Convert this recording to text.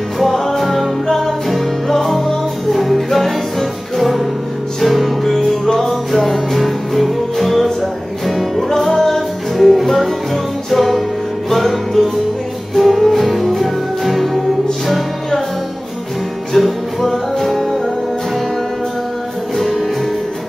ความรักร้องให้ใครสักคนฉันก็ร้องจากหัวใจ รักที่มันต้องจบมันต้องมีวัน ฉันยัง จะไว้